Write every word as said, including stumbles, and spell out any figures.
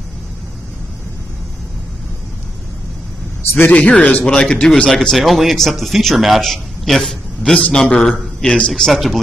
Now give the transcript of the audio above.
So the idea here is what I could do is I could say only accept the feature match if this number is acceptably